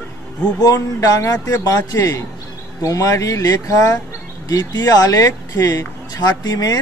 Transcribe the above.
ভুবন ডাঙাতে বাঁচে, তোমারই লেখা গীতি আলেখ্যে ছাতিমের।